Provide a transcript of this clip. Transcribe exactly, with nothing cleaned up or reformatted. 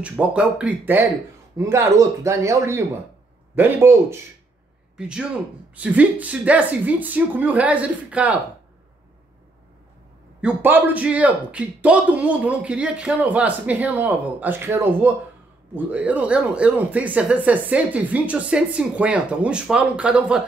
Futebol, qual é o critério? Um garoto, Daniel Lima, Dani Bolt, pedindo, se, vinte, se desse vinte e cinco mil reais ele ficava. E o Pablo Diego, que todo mundo não queria que renovasse, me renova. Acho que renovou, eu não, eu não, eu não tenho certeza se é cento e vinte ou cento e cinquenta. Alguns falam, cada um fala.